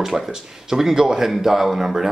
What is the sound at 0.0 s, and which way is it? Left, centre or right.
Speech, centre.